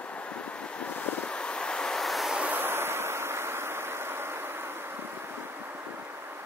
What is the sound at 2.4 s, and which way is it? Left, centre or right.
Vehicle, right.